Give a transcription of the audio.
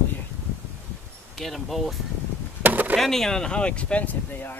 Get them both, depending on how expensive they are.